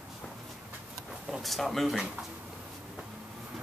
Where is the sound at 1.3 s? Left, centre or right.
Centre.